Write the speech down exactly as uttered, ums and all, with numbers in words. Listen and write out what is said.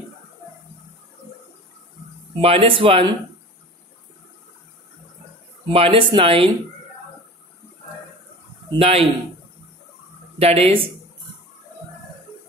minus one, minus nine, nine, that is.